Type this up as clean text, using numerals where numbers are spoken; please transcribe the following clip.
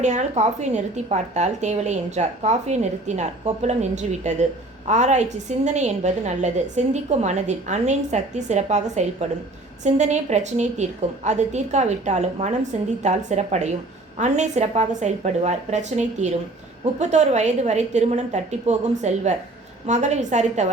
அப்படியானால் காஃபியை நிறுத்தி பார்த்தால் தேவலை என்றார். காஃபியை நிறுத்தினார். கொப்பளம் நின்றுவிட்டது. ஆராய்ச்சி. சிந்தனை என்பது நல்லது. சிந்திக்கும் மனதில் அன்னையின் சக்தி சிறப்பாக செயல்படும். சிந்தனையே பிரச்சனையை தீர்க்கும். அது தீர்க்காவிட்டாலும் மனம் சிந்தித்தால் சிறப்படையும். அன்னை சிறப்பாக செயல்படுவார். பிரச்சனை தீரும். 31 வயது வரை திருமணம் தட்டிப்போகும் செல்வர் மகளை விசாரித்தவர்.